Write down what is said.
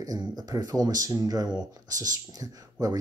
In a piriformis syndrome, or where we